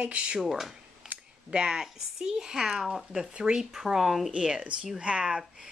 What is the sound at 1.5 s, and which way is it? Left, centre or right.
A woman's voice, right.